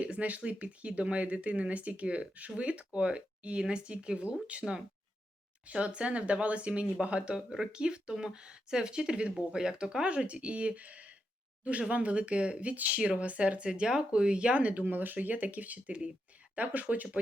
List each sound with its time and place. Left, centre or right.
0.0 s speech: right
5.6 s speech: centre